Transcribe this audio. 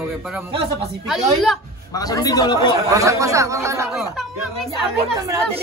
Okay, para mo. Sa Pacific ay. Alila. Makasundin ko. Basa, basa, basa ko. Abot naman natin.